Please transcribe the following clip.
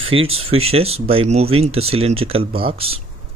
Feeds fishes by moving the cylindrical box.